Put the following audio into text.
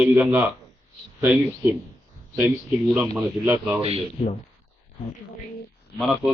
అదేవిధంగా సైనిక్ స్కూల్ కూడా మన జిల్లాకు రావడం జరిగింది. మనకు.